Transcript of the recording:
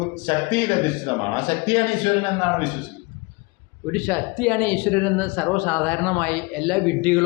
ശക്തിയിൽ അധിഷ്ഠിതമാണ്. ആ ശക്തിയാണ് ഈശ്വരൻ എന്നാണ് വിശ്വസിക്കുന്നത്. ഒരു ശക്തിയാണ് ഈശ്വരനെന്ന് സർവ്വസാധാരണമായി എല്ലാ വിഡ്ഢികളും.